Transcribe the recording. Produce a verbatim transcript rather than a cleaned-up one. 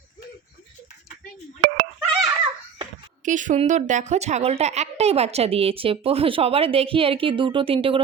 কি সুন্দর দেখো ছাগলটা একটাই বাচ্চা দিয়েছে, সবার দেখি আর কি দুটো তিনটে করে।